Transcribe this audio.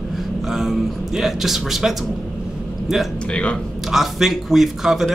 Yeah, just respectable. Yeah. There you go. I think we've covered